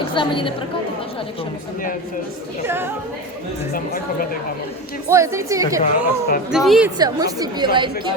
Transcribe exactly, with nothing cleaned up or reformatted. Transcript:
Екзамені не прокатить, на жаль, якщо ми Ні, це там альфа, бета і гамма. Ой, дивіться, які. Дивіться, ми всі біленькі.